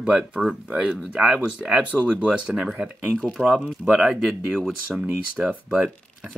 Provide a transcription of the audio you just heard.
But I was absolutely blessed to never have ankle problems, but I did deal with some knee stuff. But I